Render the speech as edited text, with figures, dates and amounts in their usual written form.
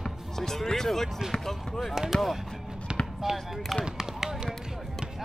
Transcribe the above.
6-3-2. The reflexes come quick. I know. 6-3-2.